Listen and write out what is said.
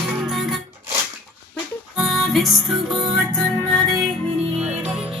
పెట్టు. విస్తూ పోతున్నదే నీదే.